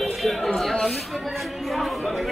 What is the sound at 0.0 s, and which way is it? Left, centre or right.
Music, centre.